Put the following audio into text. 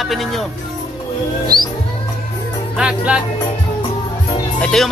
Ninyo. Vlog, vlog. Ito yung